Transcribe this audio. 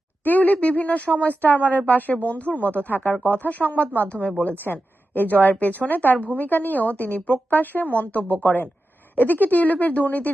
Tulip বিভিন্ন সময় স্টারমারের পাশে বন্ধুর মতো থাকার কথা সংবাদ মাধ্যমে বলেছেন। এই জয়ের পেছনে তার ভূমিকা নিয়েও তিনি প্রকাশ্যে মন্তব্য করেন। এদিকে টিউলিপের দুর্নীতির